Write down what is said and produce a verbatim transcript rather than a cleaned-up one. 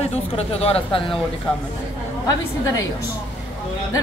Da uskoro Teodora stane na ludi kamen? Pa mislim da ne još. Da.